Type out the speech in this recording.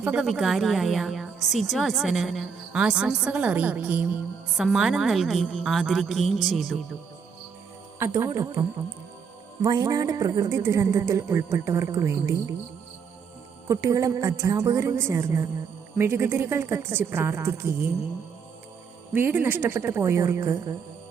ഇടവക വികാരിയായ സിജോ അച്ഛന് ആശംസകൾ അറിയിക്കുകയും സമ്മാനം നൽകി ആദരിക്കുകയും ചെയ്തു. അതോടൊപ്പം വയനാട് പ്രകൃതി ദുരന്തത്തിൽ ഉൾപ്പെട്ടവർക്ക് വേണ്ടി കുട്ടികളും അധ്യാപകരും ചേർന്ന് മെഴുകുതിരികൾ കത്തിച്ച് പ്രാർത്ഥിക്കുകയും വീട് നഷ്ടപ്പെട്ടു പോയവർക്ക്.